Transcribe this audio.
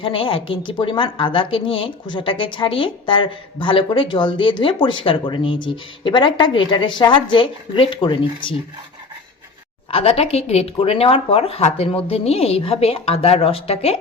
এখানে 1 ইঞ্চি পরিমাণ আদাকে নিয়ে খোসাটাকে ছাড়িয়ে তার ভালো করে জল দিয়ে ধুয়ে পরিষ্কার করে নিয়েছি। এবার একটা গ্রেটারের সাহায্যে গ্রেট করে নিচ্ছি। আদাটাকে গ্রেট করে নেওয়ার পর হাতের মধ্যে নিয়ে এইভাবে আদার রসটাকে